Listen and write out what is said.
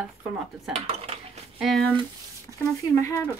Formatet sen. Ska man filma här då?